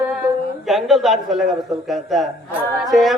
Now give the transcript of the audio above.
గంగలు దాటి చల్లగా వస్తావు కాంత.